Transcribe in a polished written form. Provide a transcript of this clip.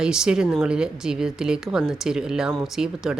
ഐശ്വര്യം നിങ്ങളിലെ ജീവിതത്തിലേക്ക് വന്നു ചേരും. എല്ലാ മുസീബത്തോടെ.